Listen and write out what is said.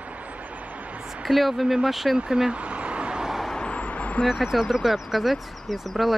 С клевыми машинками. Но я хотела другое показать. Я забрала.